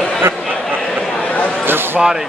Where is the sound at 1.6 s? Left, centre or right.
Right.